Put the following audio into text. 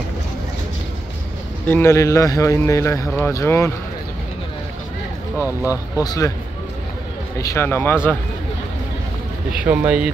Инна лиллахи ва инна илайхи раджиун. О Аллах, после Иша намаза еще майит.